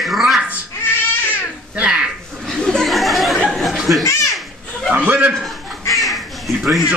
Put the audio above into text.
Rat. And with him, he brings